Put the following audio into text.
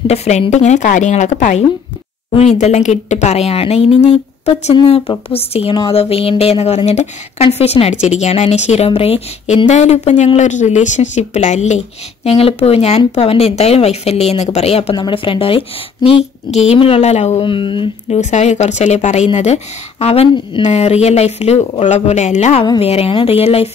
എന്റെ ഫ്രണ്ട് ഇങ്ങനെ കാര്യങ്ങളൊക്കെ പറയും. ഇതെല്ലാം കേട്ടിട്ട് പറയാണ്, ഇനി ഞാൻ ഇപ്പം ചെന്ന് പ്രപ്പോസ് ചെയ്യണോ അതോ വേണ്ടേ എന്നൊക്കെ പറഞ്ഞിട്ട് കൺഫ്യൂഷൻ അടിച്ചിരിക്കുകയാണ്. അതിന് ഹീറോ പറയും, എന്തായാലും ഇപ്പം ഞങ്ങളൊരു റിലേഷൻഷിപ്പിലല്ലേ, ഞാനിപ്പോൾ അവന്റെ എന്തായാലും വൈഫല്ലേ എന്നൊക്കെ പറയും. അപ്പം നമ്മുടെ ഫ്രണ്ട് പറയും, നീ ഗെയിമിലുള്ള ലവ് ലൂസായി കുറച്ചല്ലേ പറയുന്നത്, അവൻ റിയൽ ലൈഫിൽ ഉള്ള പോലെയല്ല, അവൻ വേറെയാണ്, റിയൽ ലൈഫ്.